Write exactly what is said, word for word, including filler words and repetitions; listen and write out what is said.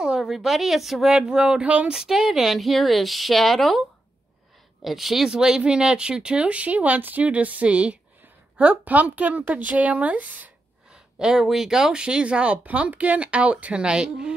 Hello everybody, it's the Red Road Homestead, and here is Shadow. And she's waving at you too. She wants you to see her pumpkin pajamas. There we go. She's all pumpkin out tonight.